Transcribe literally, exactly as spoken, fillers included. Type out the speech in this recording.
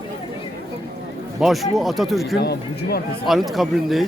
Başbuğ Atatürk'ün anıt kabrindeyiz.